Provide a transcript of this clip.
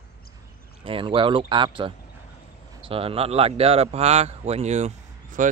and well looked after. So not like the other park when you first.